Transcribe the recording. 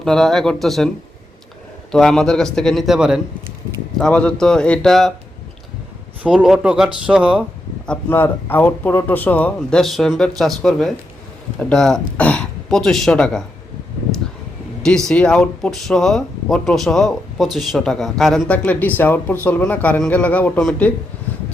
আপনারা করতেছেন, তো আমাদের কাছ থেকে নিতে পারেন। আপাতত এটা ফুল অটো কাট সহ আপনার আউটপুট অটো সহ 150 এম্পিয়ার চার্জ করবে। এটা 2500 টাকা, ডিসি আউটপুট সহ অটো সহ 2500 টাকা। কারেন্ট থাকলে ডিসি আউটপুট চলবে না, কারেন্ট গেলে অটোমেটিক।